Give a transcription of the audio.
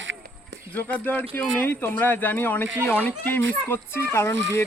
Joker দেওয়ার কেউ নেই, তোমরা জানি অনেকেই অনেককেই মিস করছি, কারণ বিয়ের।